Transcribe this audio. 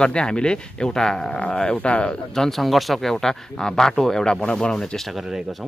गर्दै हामीले एउटा जनसङ्घर्षको एउटा बाटो एउटा बनाउने चेष्टा गरिरहेका छौँ।